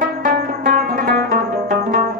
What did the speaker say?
(no speech)